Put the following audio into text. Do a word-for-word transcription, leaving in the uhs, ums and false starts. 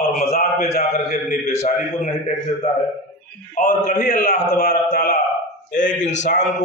और मज़ार पे जाकर के अपनी पेशानी पर नहीं टेक देता है। और कभी अल्लाह तबारक ताला एक इंसान को।